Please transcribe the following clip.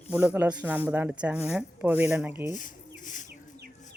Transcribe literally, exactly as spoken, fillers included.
Blue colour சுண்ணாம்பு தான் அடித்தாங்க போவேல அன்னைக்கு.